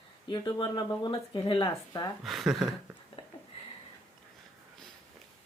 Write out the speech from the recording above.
यूट्यूबवरनं बघूनच केलेला असता.